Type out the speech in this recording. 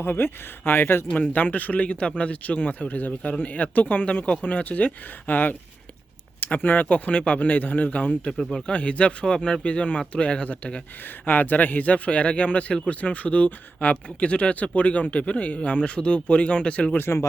হবে। আর এটা মানে দামটা শুনলেই কিন্তু আপনাদের চোখ মাথায় উঠে যাবে, কারণ এত কম দামে কখনোই হচ্ছে যে আপনারা কখনোই পাবেন না এই ধরনের গাউন টাইপের বোরকা। হিজাব সহ আপনারা পেয়ে যাবেন মাত্র 1000 টাকায়। আর যারা হিজাব সহ, এর আগে আমরা সেল করছিলাম শুধু কিছুটা হচ্ছে পরি গাউন টাইপের, আমরা শুধু পরি গাউনটা সেল করছিলাম।